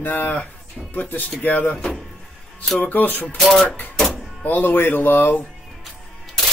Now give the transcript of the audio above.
Put this together. So it goes from park all the way to low.